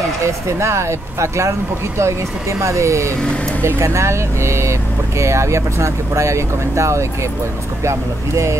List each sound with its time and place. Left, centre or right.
0.2 s speech: right
2.6 s speech: right